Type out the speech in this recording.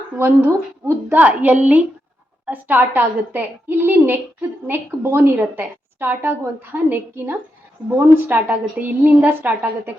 ಒಂದು ಉದ್ದ ಎಲ್ಲಿ ಸ್ಟಾರ್ಟ್ ಆಗುತ್ತೆ? ಇಲ್ಲಿ ನೆಕ್ ಬೋನ್ ಇರುತ್ತೆ. ಸ್ಟಾರ್ಟ್ ಆಗುವಂತಹ ನೆಕ್ಕಿನ ಬೋನ್ ಸ್ಟಾರ್ಟ್ ಆಗುತ್ತೆ, ಇಲ್ಲಿಂದ ಸ್ಟಾರ್ಟ್ ಆಗುತ್ತೆ.